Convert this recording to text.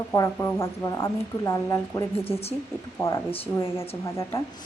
কড়া করেও ভাজতে পারো। আমি একটু লাল লাল করে ভেজেছি, একটু কড়া বেশি হয়ে গেছে ভাজাটা।